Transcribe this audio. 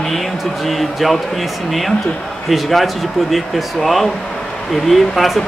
De autoconhecimento, resgate de poder pessoal, ele passa.